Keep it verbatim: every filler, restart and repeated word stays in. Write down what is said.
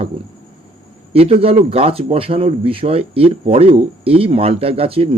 থাকুন। এ তো গেল গাছ বসানোর বিষয়। এর পরেও এই মালটা গাছের।